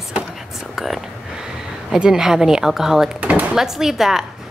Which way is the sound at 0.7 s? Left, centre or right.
Centre.